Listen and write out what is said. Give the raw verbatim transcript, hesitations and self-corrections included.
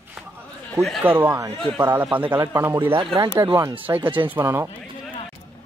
Quicker one, கீப்பரால் பந்து collect பண்ண முடியல. கிராண்டட் ஒன், ஸ்ட்ரைக்கை சேஞ்ச் பண்ணணும்.